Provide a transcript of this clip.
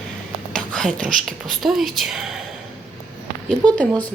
Так, хай трошки постоїть. І будемо.